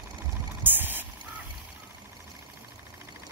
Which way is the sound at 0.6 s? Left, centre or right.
Right.